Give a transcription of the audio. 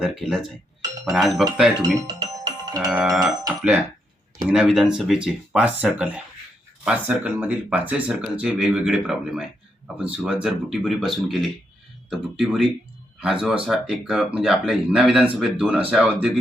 केलाच आहे. पण आज बघताय तुम्ही आपल्या हिंगणा विधानसभेचे पाच सर्कल आहे. पाच सर्कलमधील पाचही सर्कलचे वेगवेगळे प्रॉब्लेम आहे. आपण सुरुवात जर बुटीबोरीपासून केली तर बुटीबोरी हा जो असा एक म्हणजे आपल्या हिंगणा विधानसभेत दोन अशा औद्योगिक.